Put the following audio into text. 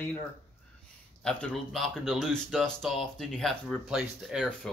Cleaner. After knocking the loose dust off, then you have to replace the air filter.